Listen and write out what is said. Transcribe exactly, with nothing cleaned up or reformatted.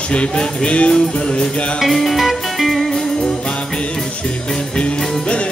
Misshapen hillbilly gal. Oh, my misshapen hillbilly.